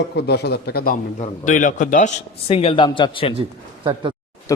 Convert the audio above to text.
1,10,000 টাকা দাম নির্ধারণ করা। 2,10,000 সিঙ্গেল দাম চাচ্ছেন। জি, চারটা। তো।